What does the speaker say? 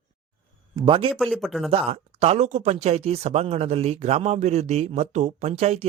ಬಾಗೇಪಲ್ಲಿ ಪಟ್ಟಣದ ತಾಲೂಕು ಪಂಚಾಯಿತಿ ಸಭಾಂಗಣದಲ್ಲಿ ಗ್ರಾಮಾಭಿವೃದ್ಧಿ ಮತ್ತು ಪಂಚಾಯಿತಿ.